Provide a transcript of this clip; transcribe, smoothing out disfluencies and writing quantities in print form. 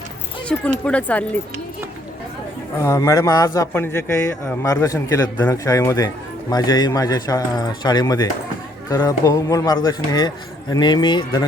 शिकून पुढं चालली. मॅडम, आज आपण जे काही मार्गदर्शन केलं धनक शाळेमध्ये, माझ्याही माझ्या शाळेमध्ये, तर बहुमोल मार्गदर्शन हे नेहमी धनक.